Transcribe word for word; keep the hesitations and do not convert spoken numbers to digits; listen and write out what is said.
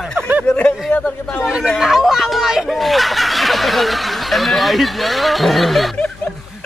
Biar nggak kelihatan ketawanya. Ketawa, woy. Doain ya.